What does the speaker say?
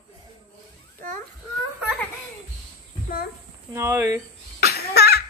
Mom. Mom. No.